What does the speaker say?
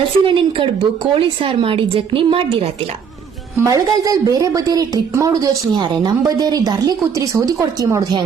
ಹಲಸಿನ ಕಡುಬು ಕೋಳಿ ಸಾರು ಮಾಡಿ ಜಕ್ನಿ ಮಾಡ್ದಿರತಿಲ್ಲ. ಮಳೆಗಾಲದಲ್ಲಿ ಬೇರೆ ಬದಿಯರಿ ಟ್ರಿಪ್ ಮಾಡೋದು ಯೋಚನೆ ಯಾರೆ, ನಮ್ ಬದಿಯರಿ ದರ್ಲಿ ಕೂತ್ರಿ ಸೌದಿ ಕೊಡ್ಕಿ ಮಾಡೋದು ಹೆಂಗ?